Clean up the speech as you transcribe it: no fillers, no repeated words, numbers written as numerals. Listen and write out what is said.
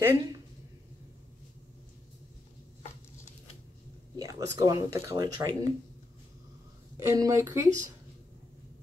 Yeah, let's go in with the color Triton in my crease.